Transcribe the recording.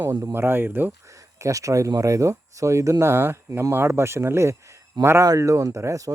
ಒಂದು ಮರ ಇದು, ಕ್ಯಾಸ್ಟರ್ ಆಯಿಲ್ ಮರ ಇದು. ಸೊ ಇದನ್ನು ನಮ್ಮ ಆಡು ಭಾಷೆಯಲ್ಲಿ ಮರ ಹಳ್ಳು ಅಂತಾರೆ. ಸೊ.